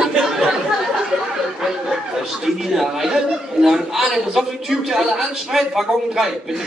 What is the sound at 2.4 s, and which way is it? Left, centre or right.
A man's voice, centre.